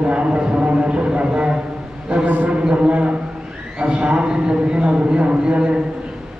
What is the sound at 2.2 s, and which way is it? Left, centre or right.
Speech, right.